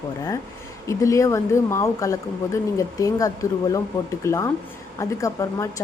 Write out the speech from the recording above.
போகிறேன். இதுலேயே வந்து மாவு கலக்கும்போது நீங்கள் தேங்காய் துருவலும் போட்டுக்கலாம். அதுக்கப்புறமா.